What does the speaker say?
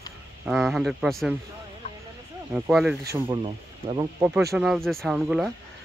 100% quality সম্পূর্ণ এবং professional যে সাউন্ডগুলো।